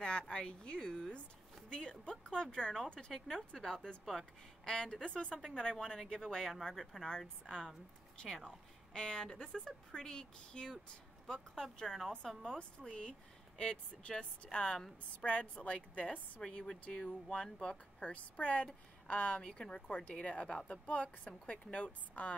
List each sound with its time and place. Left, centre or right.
0.0 s a sound: centre
0.7 s a woman's voice: left; by 4.3 s centre
4.6 s a woman's voice: centre; by 16.2 s left
16.4 s speech: centre
16.9 s a woman's voice: left
18.1 s a woman's voice: left
19.4 s a woman's voice: left